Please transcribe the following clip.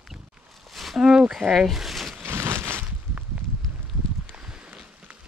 Okay.